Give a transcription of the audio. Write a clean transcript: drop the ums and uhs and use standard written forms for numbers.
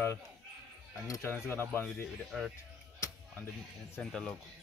And neutral is gonna bond with the earth and the center lug.